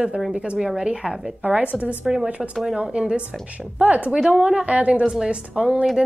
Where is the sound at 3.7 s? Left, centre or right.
Right.